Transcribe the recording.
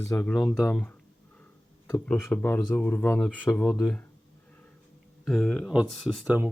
Zaglądam, to proszę bardzo, urwane przewody od systemu.